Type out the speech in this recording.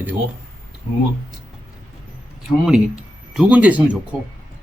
되고, 그리고 창문이 두 군데 있으면 좋고.